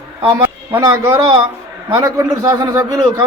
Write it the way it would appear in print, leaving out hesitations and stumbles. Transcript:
మన గౌరవ మానకొండూరు శాసనసభ్యులు.